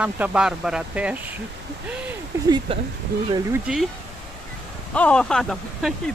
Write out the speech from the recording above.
Санта-Барбара теж. Віта, дуже людей. О, Адам.